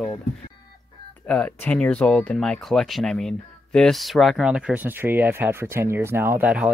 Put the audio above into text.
Old. 10 years old in my collection, I mean. This Rockin' Around the Christmas Tree I've had for 10 years now. That Holly.